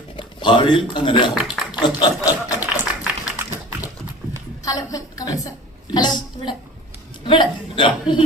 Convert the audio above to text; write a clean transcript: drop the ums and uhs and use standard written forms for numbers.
ഭാവിയിൽ അങ്ങനെ ആവും. Hello Kamal sir, hello, ഇവിടെ ഇവിടെ. Yeah.